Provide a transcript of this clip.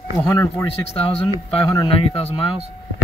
146,590,000 miles.